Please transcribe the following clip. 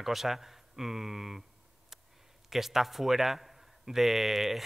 Cosa que está fuera de,